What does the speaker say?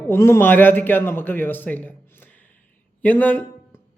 ഒന്നും ആരാധിക്കാൻ നമുക്ക് വ്യവസ്ഥയില്ല. എന്നാൽ